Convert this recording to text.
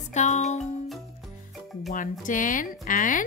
Come. 110 and